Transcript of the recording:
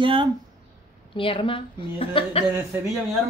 Mi arma. Desde Sevilla, mi arma.